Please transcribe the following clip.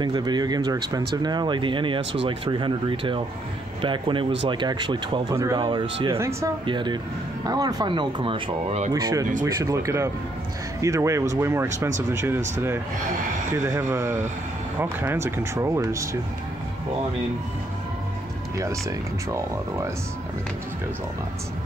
Think the video games are expensive now? Like the NES was like $300 retail back when it was like actually $1,200. Yeah. You think so? Yeah, dude. I want to find an old commercial or like we should look it up. Either way, it was way more expensive than shit is today. Dude, they have all kinds of controllers, dude. Well, I mean, you got to stay in control, otherwise everything just goes all nuts.